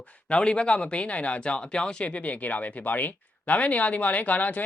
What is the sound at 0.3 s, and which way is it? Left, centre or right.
Speech, left.